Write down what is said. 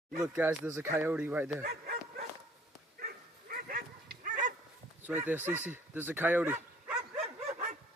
Look, guys, there's a coyote right there. It's right there, see, there's a coyote.